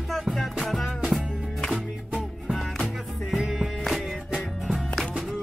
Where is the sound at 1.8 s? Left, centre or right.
Centre.